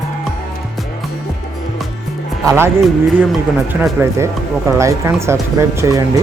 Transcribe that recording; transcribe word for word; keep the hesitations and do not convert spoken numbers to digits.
అలాగే ఈ వీడియో మీకు నచ్చినట్లయితే ఒక like and subscribe చేయండి.